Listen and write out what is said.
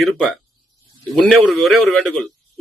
இருப்பேன். ஒரே ஒரு வேண்டுகோள்.